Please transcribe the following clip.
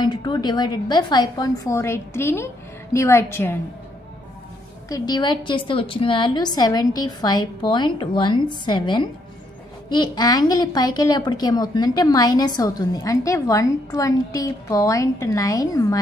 2 divided by 5.483ని divide చేయండి. Divide చేస్తే వచ్చిన వాల్యూ 75.17. ఈ యాంగిల్ పైకి వెళ్ళేప్పటికి ఏమవుతుందంటే మైనస్ అవుతుంది. అంటే 120.9.